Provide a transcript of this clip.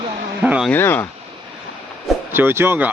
ആണോ? അങ്ങനെയാണോ? ചോദിച്ചു നോക്കാം.